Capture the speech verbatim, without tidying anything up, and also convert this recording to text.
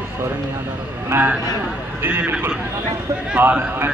मैं जी जी बिल्कुल, और मैं।